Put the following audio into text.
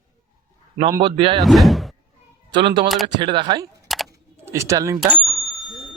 নম্বর দেওয়াই আছে। চলুন তোমাদেরকে ছেড়ে দেখাই স্টারলিংটা।